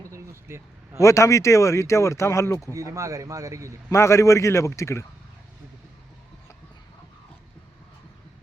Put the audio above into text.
व थांब, इथे वर, इथे वर थांब, हल नको. गेली माघारी, माघारी गेली. माघारी वर गेल्या बघ तिकडं.